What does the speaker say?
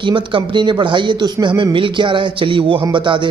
कीमत कंपनी ने बढ़ाई है तो उसमें हमें मिल क्या रहा है, चलिए वो हम बता दें।